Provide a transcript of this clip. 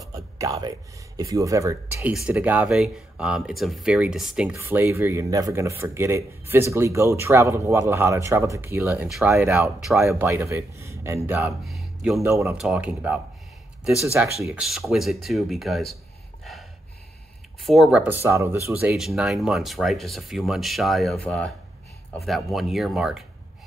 Agave. If you have ever tasted agave, it's a very distinct flavor. You're never going to forget it. Physically, go travel to Guadalajara, travel to Tequila, and try it out. Try a bite of it, and you'll know what I'm talking about. This is actually exquisite, too, because for Reposado, this was aged 9 months, right? Just a few months shy of that 1 year mark.